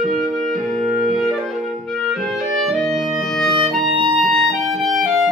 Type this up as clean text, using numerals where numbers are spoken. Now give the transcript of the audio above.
(no speech)